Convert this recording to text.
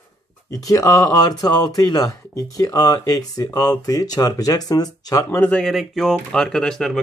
2a artı 6 ile 2a eksi 6'yı çarpacaksınız. Çarpmanıza gerek yok. Arkadaşlar.